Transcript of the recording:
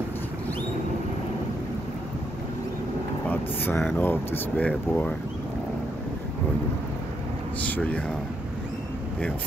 About to sign off this bad boy. I'm gonna show you how damn.